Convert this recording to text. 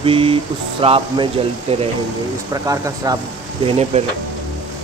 भी उस श्राप में जलते रहेंगे। इस प्रकार का श्राप देने पर।